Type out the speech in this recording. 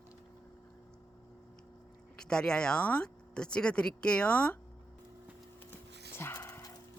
기다려요. 또 찍어 드릴게요. 자.